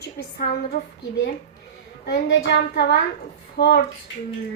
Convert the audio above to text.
Küçük bir sunroof gibi. Önde cam tavan, Ford.